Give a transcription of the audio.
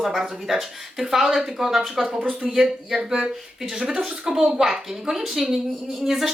Za bardzo widać tych fałdek, tylko na przykład po prostu jakby, wiecie, żeby to wszystko było gładkie, niekoniecznie nie.